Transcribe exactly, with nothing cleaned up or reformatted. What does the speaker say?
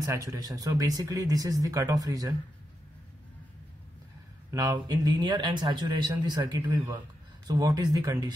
Saturation. So basically this is the cutoff region. Now in linear and saturation the circuit will work. So what is the condition?